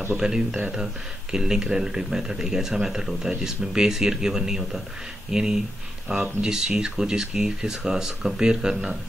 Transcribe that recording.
आपको पहले भी बताया था कि link relative method एक ऐसा मेथड होता है जिसमें base year given नहीं होता, यानी आप जिस चीज़ को जिसकी किस खास कंपेयर करना।